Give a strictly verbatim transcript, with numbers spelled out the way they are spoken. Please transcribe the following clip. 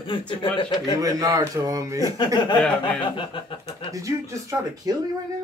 Too much. He went Naruto on me. Yeah, man. Did you just try to kill me right now?